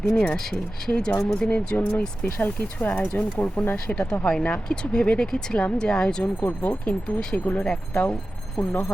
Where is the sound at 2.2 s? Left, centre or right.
Left.